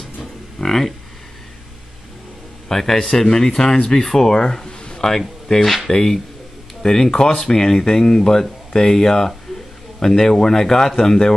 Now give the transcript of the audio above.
All right. Like I said many times before, they didn't cost me anything, but they when I got them, they